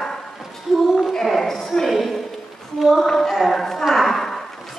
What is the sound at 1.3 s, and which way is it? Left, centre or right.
Speech, centre.